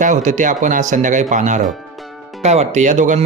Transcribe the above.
काय होतं ते आपण आज संध्याकाळी पाहणार आहोत. काय वाटते या दोघांमध्ये?